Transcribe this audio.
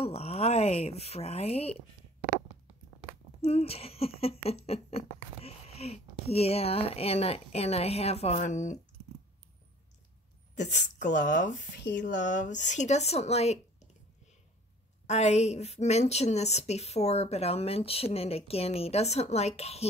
Alive, right? Yeah, and I have on this glove he loves. He doesn't like, I've mentioned this before, but I'll mention it again. He doesn't like